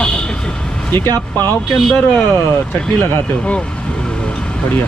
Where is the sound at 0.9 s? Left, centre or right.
Left.